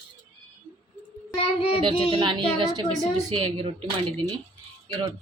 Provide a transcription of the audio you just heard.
ಇದರ ಜೊತೆ ನಾನು ಈಗಷ್ಟೇ ಬಿಸಿ ಬಿಸಿಯಾಗಿ ರೊಟ್ಟಿ ಮಾಡಿದ್ದೀನಿ. ಈ ರೊಟ್ಟಿ.